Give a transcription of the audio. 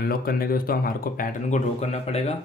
Unlock करने के दोस्तों हमारे को पैटर्न को ड्रॉ करना पड़ेगा।